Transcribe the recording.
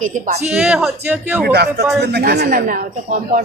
যে কেউ হতে পারে। না না না না, ওটা কম্পাউন্ড।